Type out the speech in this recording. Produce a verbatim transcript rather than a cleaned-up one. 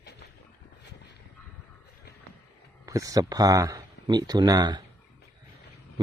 พฤษภามิถุนา